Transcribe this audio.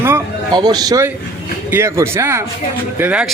অবশ্যই ইয়ে করছে। হ্যাঁ, দেখ।